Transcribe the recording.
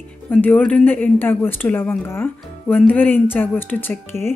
ಒಂದು 7ರಿಂದ 8 ಆಗುವಷ್ಟು ಲವಂಗ, 1.5 ಇಂಚಾಗುವಷ್ಟು ಚಕ್ಕೆ.